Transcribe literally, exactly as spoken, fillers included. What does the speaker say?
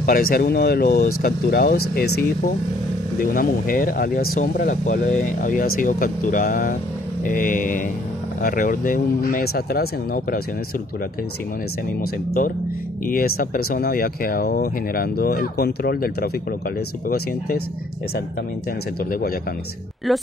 Al parecer uno de los capturados es hijo de una mujer, alias Sombra, la cual eh, había sido capturada eh, alrededor de un mes atrás en una operación estructural que hicimos en ese mismo sector, y esta persona había quedado generando el control del tráfico local de estupefacientes exactamente en el sector de Guayacanes. Los